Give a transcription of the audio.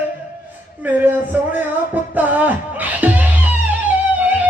میرے سوہنیا پتا۔